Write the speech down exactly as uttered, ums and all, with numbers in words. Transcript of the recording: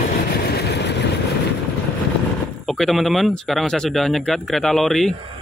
Oke teman-teman, sekarang saya sudah nyegat kereta lori.